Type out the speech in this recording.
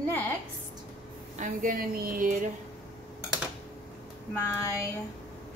Next, I'm gonna need my